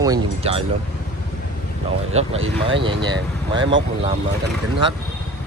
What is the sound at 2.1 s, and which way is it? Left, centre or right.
Speech, centre.